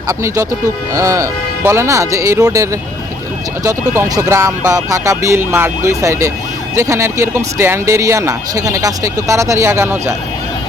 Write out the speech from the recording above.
আপনি যতটুকু বলে না যে এই রোডের যতটুকু অংশ গ্রাম বা ফাঁকা বিল মাঠ দুই সাইডে, যেখানে আর কি এরকম স্ট্যান্ড এরিয়া না, সেখানে কাজটা একটু তাড়াতাড়ি আগানো যায়।